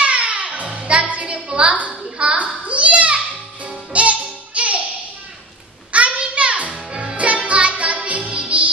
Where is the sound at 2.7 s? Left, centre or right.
Right.